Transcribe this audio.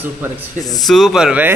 Super experience. Super.